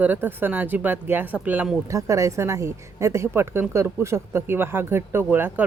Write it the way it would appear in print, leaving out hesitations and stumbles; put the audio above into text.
करत असताना अजिबात गॅस आपल्याला मोठा करायचा नाही, नाही तर हे पटकन करपू शकतं किंवा हा घट्ट गोळा.